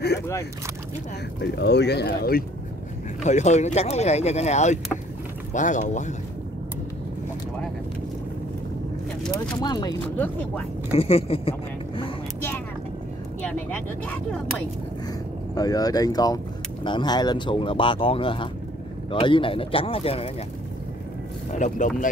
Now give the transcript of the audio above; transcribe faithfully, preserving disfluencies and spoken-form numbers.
Trời ơi cả nhà ơi. Trời ơi nó trắng cái này nha cả nhà ơi. Quá rồi quá rồi. Trời ơi không có ăn mì mà rớt theo hoài. Không ăn, không ăn. Giờ này đã rửa cá chứ ăn mì. Trời ơi đây con. Nè anh hai lên xuồng là ba con nữa hả? Rồi ở dưới này nó trắng hết trơn rồi cả nhà. Nó đùng đùng đây.